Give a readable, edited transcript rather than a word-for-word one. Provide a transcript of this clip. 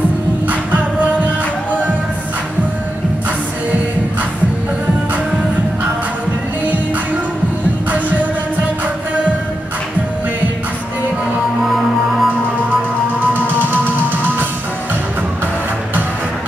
I run out of words to say. I wouldn't leave you, 'cause you're the type of girl to make me stay.